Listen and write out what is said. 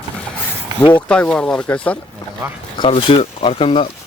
Bu Oktay bu arada arkadaşlar. Merhaba. Kardeşi arkanda.